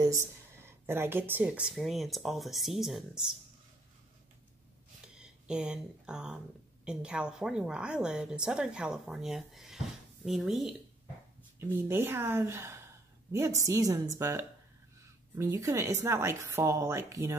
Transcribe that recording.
Is that I get to experience all the seasons. In California, where I lived, in Southern California, I mean, we had seasons, but I mean, you couldn't, it's not like fall, like, you know,